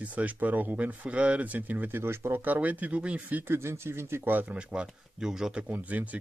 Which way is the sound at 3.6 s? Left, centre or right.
Right.